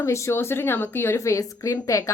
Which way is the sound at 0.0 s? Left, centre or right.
Left.